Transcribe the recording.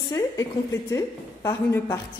Est complété par une partie.